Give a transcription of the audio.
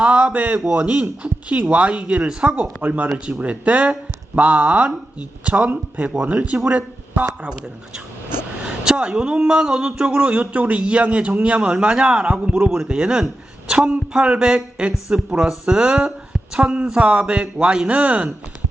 400원인 쿠키 Y개를 사고 얼마를 지불했대? 12,100원을 지불했다 라고 되는 거죠. 자, 요 놈만 어느 쪽으로? 요쪽으로 이항에 정리하면 얼마냐? 라고 물어보니까 얘는 1800x 플러스 1400y는